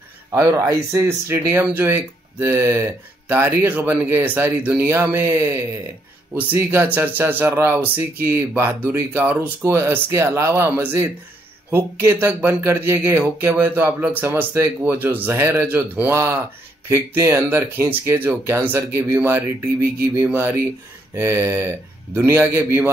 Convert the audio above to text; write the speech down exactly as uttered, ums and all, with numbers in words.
और ऐसे स्टेडियम जो एक तारीख बन गए सारी दुनिया में, उसी का चर्चा चल रहा, उसी की बहादुरी का। और उसको इसके अलावा मज़ीद हुक्के तक बंद कर दिए गए। हुक्के में तो आप लोग समझते हैं कि वो जो जहर है, जो धुआं फेंकते हैं अंदर खींच के, जो कैंसर की बीमारी, टीबी की बीमारी, दुनिया के बीमारी।